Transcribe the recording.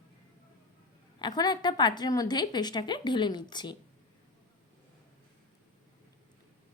এখন একটা পাত্রের মধ্যে এই পেস্টটাকে ঢেলে নিচ্ছি।